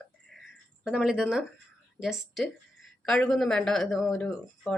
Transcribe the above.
അപ്പോൾ നമ്മളിതൊന്ന് ജസ്റ്റ് കഴുകൊന്നും വേണ്ട, ഇത് ഒരു.